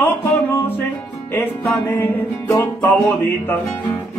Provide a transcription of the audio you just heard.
No conoce esta anécdota bonita.